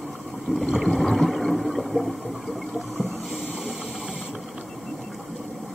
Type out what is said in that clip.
(no speech)